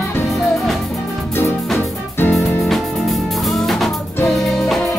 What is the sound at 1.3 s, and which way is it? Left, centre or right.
Music, left.